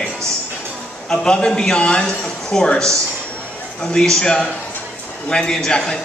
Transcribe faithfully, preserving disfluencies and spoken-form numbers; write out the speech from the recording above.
Above and beyond, of course, Alicia, Wendy, and Jacqueline.